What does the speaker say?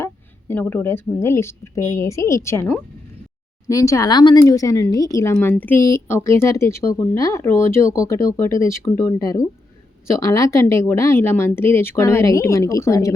నేను ఒక 2 డేస్ ముందే లిస్ట్ ప్రిపేర్ చేసి ఇచ్చాను. నేను చాలామందిని చూశానండి, ఇలా మంత్లీ ఒకేసారి తెచ్చుకోకుండా రోజు ఒక్కొక్కటి ఒక్కొక్కటి తెచ్చుకుంటూ ఉంటారు. సో అలా కంటే కూడా ఇలా మంత్లీ తెచ్చుకోవడమే రైట్ మనకి కొంచెం.